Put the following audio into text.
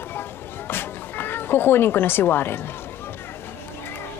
Kukunin ko na si Warren.